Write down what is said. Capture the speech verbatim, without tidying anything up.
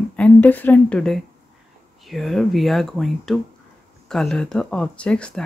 And different today. Here we are going to color the objects that